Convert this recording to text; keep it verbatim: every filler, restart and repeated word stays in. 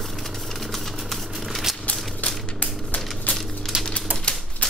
(no speech)